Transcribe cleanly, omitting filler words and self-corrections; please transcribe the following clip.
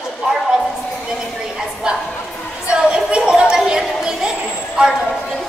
Our dolphins through mimicry as well. So if we hold up a hand and wave it, our dolphin.